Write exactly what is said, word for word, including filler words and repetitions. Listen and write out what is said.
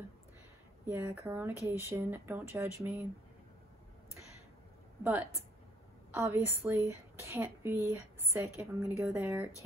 Yeah, coronacation, don't judge me. But obviously can't be sick if I'm gonna go there.